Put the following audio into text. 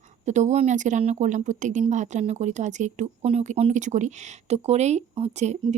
তো তবুও আমি আজকে রান্না করলাম। প্রত্যেক দিন ভাত রান্না করি, তো আজকে একটু অন্য কিছু করি। তো করেই হচ্ছে।